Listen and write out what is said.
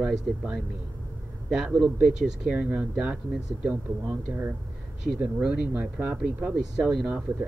It by me. That little bitch is carrying around documents that don't belong to her. She's been ruining my property, probably selling it off with her.